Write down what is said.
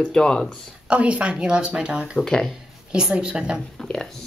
With dogs. Oh, he's fine. He loves my dog. Okay. He sleeps with him. Yes.